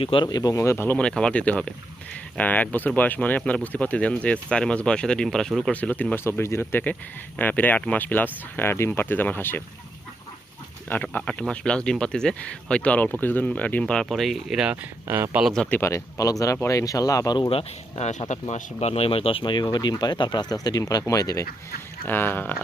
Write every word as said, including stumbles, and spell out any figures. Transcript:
পুষ্টিকর এবং ওদের ভালো মনে খাবার দিতে হবে। এক বছর বয়স মানে আপনারা বুঝতে পারতেছেন যে চার মাস বয়সে ডিম পাড়া শুরু করছিল, তিন মাস চব্বিশ দিনের থেকে প্রায় আট মাস প্লাস ডিম পাড়তেছে আমার হাঁসে। আট আট মাস প্লাস ডিম পাড়তেছে, হয়তো আর অল্প কিছুদিন ডিম পাড়ার পরেই এরা পালক ঝাড়তে পারে। পালক ঝাড়ার পরে ইনশাল্লাহ আবারও ওরা সাত আট মাস বা নয় মাস দশ মাস এভাবে ডিম পাড়ে, তারপর আস্তে আস্তে ডিম পাড়া কমাই দেবে।